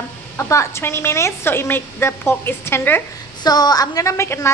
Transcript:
About 20 minutes, so it make the pork is tender. So I'm gonna make another.